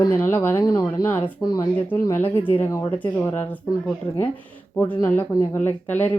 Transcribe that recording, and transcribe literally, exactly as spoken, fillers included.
கொஞ்சம் நல்லா வதங்கின உடனே அரை ஸ்பூன் மஞ்சத்தூள், மிளகு ஜீரகம் உடச்சது ஒரு அரை ஸ்பூன் போட்டிருக்கேன். போட்டு நல்லா கொஞ்சம் கிள கிளறி.